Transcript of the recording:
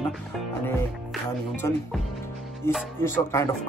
होइन। अनि हुन्छ नि, it's a kind of.